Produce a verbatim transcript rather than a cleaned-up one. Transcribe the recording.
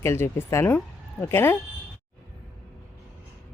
వెళ్ళి చూపిస్తాను, ఓకేనా?